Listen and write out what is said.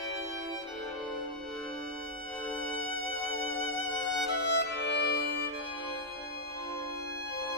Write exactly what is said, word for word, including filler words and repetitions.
(no speech)